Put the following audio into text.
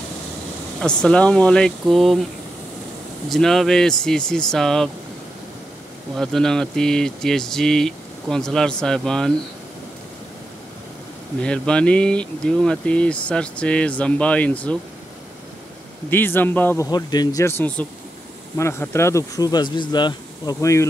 السلام علیکم جناب CEC صاحب، و دونا ن٘تی THG کونسلر صاحبان، مہربانی۔ دیو ن٘تی سرچے زمبا اِنسُوک۔ دی زمبا بہت ڈینجر سونگسُوک، منا خطرہ دوک فرو بس بیس لا، و کھوئیں۔